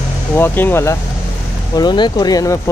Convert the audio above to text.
Walking वाला, बोलो ना कोरियन में।